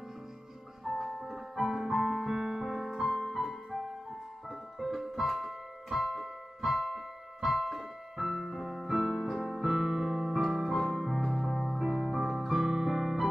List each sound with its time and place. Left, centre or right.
1.0 s music: centre
4.5 s keyboard: centre